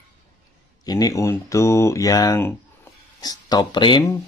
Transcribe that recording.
Ini untuk yang stop rem.